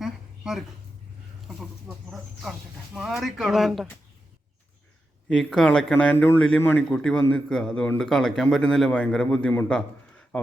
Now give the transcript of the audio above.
മാറി. അപ്പോൾ കളക്കട്ടെ, മാറിക്കട. വേണ്ട. ഈ കളയ്ക്കണതിന്റെ ഉള്ളിൽ മണിക്കുട്ടി വന്ന് നിൽക്കുക. അതുകൊണ്ട് കളയ്ക്കാൻ പറ്റുന്നില്ല, ഭയങ്കര ബുദ്ധിമുട്ടാണ്.